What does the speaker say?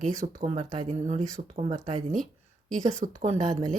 ಸುತ್ಕೊಂಬರ್ತಾ ಇದ್ದೀನಿ ನೋಡಿ, ಸುತ್ಕೊಂಬರ್ತಾ ಇದ್ದೀನಿ. ಈಗ ಸುತ್ಕೊಂಡಾದಮೇಲೆ.